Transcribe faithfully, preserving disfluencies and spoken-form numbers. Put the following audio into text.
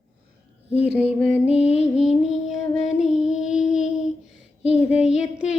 இறைவனே இனியவனே, இதயத்தில்.